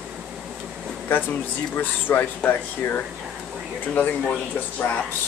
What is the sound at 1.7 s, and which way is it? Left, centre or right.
Speech, left.